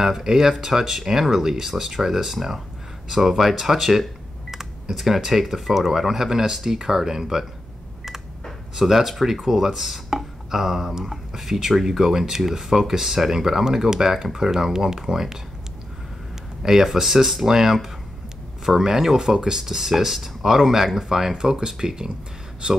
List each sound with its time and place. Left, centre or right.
0.0 s speech: centre
8.7 s speech: centre
16.6 s speech: centre
19.6 s speech: centre
21.4 s speech: right